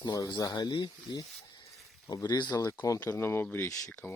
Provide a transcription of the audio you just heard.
Взагалі і обрізали контурним обрізчиком.